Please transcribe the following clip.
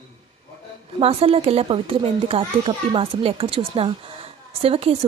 మాసాల్లోకెల్లా పవిత్రమైనది కార్తీకం. ఈ మాసంలో ఎక్కడ చూసినా శివకేశ.